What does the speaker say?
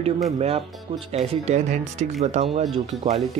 Video में मैं आपको कुछ ऐसी 10 हैंड स्टिक्स बताऊंगा जो कि क्वालिटी।